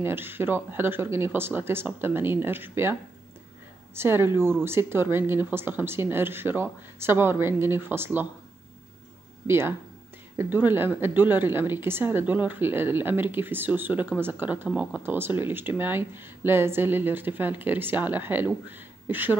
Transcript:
قرش شراء، 11 جنيه فاصلة 89 قرش بيع. سعر اليورو 46 جنيه فاصلة 50 قرش شراء، 47 جنيه فاصلة بيع. الدولار الأمريكي، سعر الدولار الأمريكي في السوق السوداء كما ذكرتها مواقع التواصل الاجتماعي لا يزال الارتفاع الكارثي على حاله. الشراء.